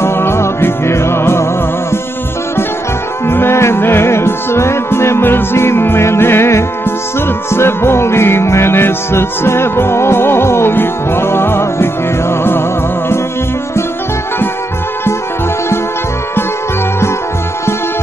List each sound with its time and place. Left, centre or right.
0.0 s music: left
3.3 s music: left